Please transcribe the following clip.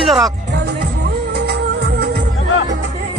Jorok.